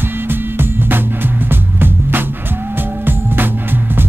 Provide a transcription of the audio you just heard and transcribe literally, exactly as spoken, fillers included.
(no speech)